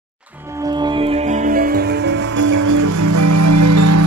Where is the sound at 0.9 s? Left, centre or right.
Centre.